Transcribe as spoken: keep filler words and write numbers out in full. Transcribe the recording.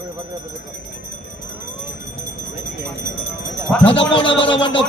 పదమూడవ రౌండ్.